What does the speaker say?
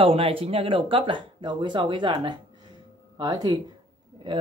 Đầu này chính là cái đầu cấp này, đầu phía sau cái dàn này. Đấy thì.